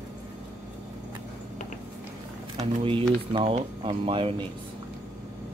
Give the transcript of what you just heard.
And we use now a mayonnaise.